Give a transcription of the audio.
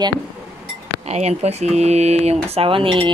Ayan. Ayan po si yung asawa ni